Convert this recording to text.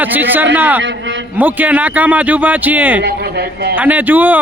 સિદસરના મુખ્ય નાકામાં જ ઊભા છીએ અને જુઓ.